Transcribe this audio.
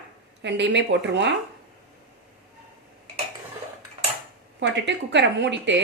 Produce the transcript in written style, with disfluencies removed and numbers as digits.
ரெண்டையுமே போட்டுருவோம். போட்டுட்டு குக்கரை மூடிட்டு.